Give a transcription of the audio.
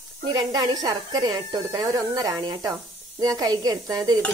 ഇനി 2 ആണി ശർക്കര ഞാൻ ഇട്ട് കൊടുക്കാം. ഒരു 1.5 ആണി കേട്ടോ. ഇത് ഞാൻ കഴുകി എടുത്തത്.